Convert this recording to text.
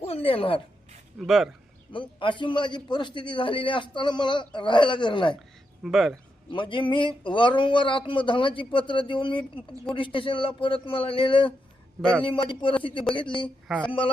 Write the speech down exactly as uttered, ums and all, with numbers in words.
कोण देणार? बर. मग अशी माझी परिस्थिती झालेली असताना मला राहायला घर नाही. बर. म्हणजे मी वारंवार आत्मधनाची पत्र देऊन मी पोलीस स्टेशनला परत मला नेलं. त्यांनी माझी परिस्थिती बघितली. हा. मला.